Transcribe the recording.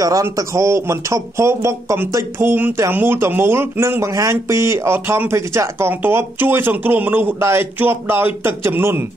ចរន្តទឹកហូរមិនឈប់ហូរបុកកំទេចភូមិទាំងមូលទាំងមូល និងបង្ហាញពីឧទ្ធម្ភាគចក្រកងទ័ពជួយសង្គ្រោះមនុស្សដែលជាប់ដោយទឹកជំនន់។